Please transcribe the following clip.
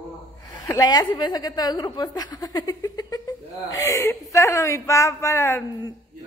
La Yassi pensó que todo el grupo estaba ahí. Solo mi papá, la...